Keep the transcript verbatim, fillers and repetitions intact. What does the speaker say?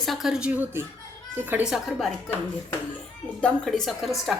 साखर जी होती ती खडीसाखर बारीक करून घेतलेली आहे. मुद्दाम खडीसाखरच टाक.